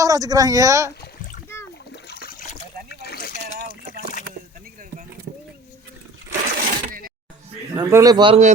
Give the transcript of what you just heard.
வச்சுக்கிறாங்க. நண்பர்களே பாருங்க.